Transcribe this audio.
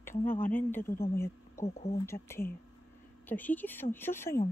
경락 안 했는데도 너무 예쁘고 고운 차트예요. 진짜 희귀성, 희소성이.